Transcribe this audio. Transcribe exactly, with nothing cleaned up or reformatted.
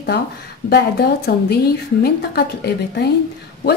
بعد تنظيف منطقة الإبطين.